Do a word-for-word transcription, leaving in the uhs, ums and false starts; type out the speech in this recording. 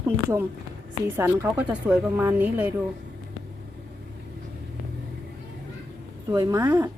คุณผู้ชม สีสันเขาก็จะสวยประมาณนี้เลยดู สวยมาก